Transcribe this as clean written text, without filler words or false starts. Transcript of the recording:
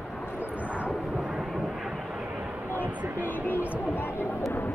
Lots of babies going back and forth.